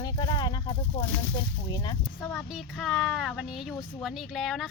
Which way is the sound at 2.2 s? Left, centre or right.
Centre.